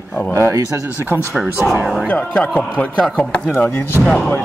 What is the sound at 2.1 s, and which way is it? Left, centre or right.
Speech, centre.